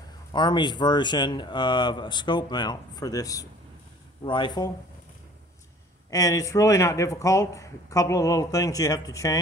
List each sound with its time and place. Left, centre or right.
0.3 s speech: centre
6.0 s speech: centre